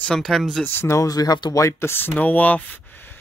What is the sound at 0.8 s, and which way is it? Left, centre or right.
Speech, left.